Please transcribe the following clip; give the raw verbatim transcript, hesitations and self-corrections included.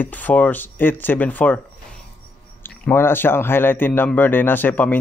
Eight four eight seven four. Mao na siya ang highlighted number din nasa.